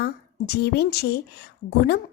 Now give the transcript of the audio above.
జీవించే గుణం.